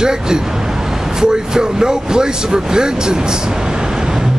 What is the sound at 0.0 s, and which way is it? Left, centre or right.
Speech, centre.